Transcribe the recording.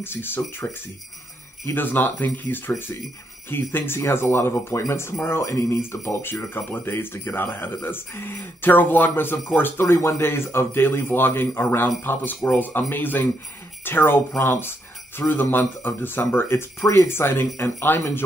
He's so tricksy. He does not think he's tricksy. He thinks he has a lot of appointments tomorrow and he needs to bulk shoot a couple of days to get out ahead of this. Tarot Vlogmas, of course, 31 days of daily vlogging around Papa Squirrel's amazing tarot prompts through the month of December. It's pretty exciting and I'm enjoying.